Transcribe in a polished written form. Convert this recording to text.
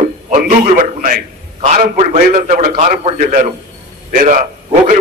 బందూకులు పట్టుకున్నాయి. కారంపొడి మహిళలంతా కూడా కారంపొడి చెల్లారు, లేదా గోకలి.